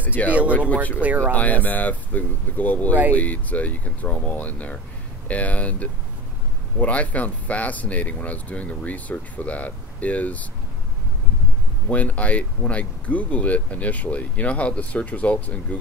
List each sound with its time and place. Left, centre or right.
0.0 s speech: left
11.9 s speech: left